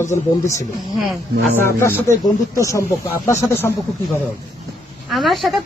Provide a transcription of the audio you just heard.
একজন বন্ধু ছিল। হ্যাঁ। আচ্ছা, আপনার সাথে বন্ধুত্ব সম্পর্ক, আপনার সাথে সম্পর্ক কিভাবে হবে? আমার সাথে।